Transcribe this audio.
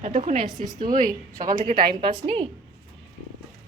এতক্ষণ এসছিস তুই? সকাল থেকে টাইম পাসনি?